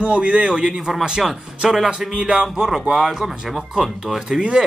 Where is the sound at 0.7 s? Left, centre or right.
Centre.